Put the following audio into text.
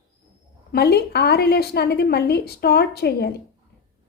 మళ్ళీ ఆ రిలేషన్ అనేది మళ్ళీ స్టార్ట్ చేయాలి.